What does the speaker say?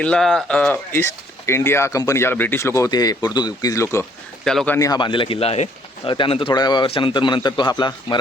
किल्ला east India company, ज्याला British लोक होते, पोर्तुगीज लोक, त्या लोकांनी हा बांधलेला किल्ला आहे. त्यानंतर थोड्या वर्षानंतर मग नंतर तो हा आपला मराठा.